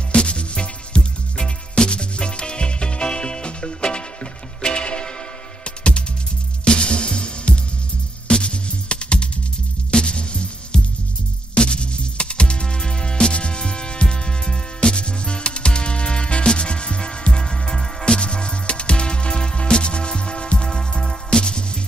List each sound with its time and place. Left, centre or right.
0.1 s music: left
6.6 s music: left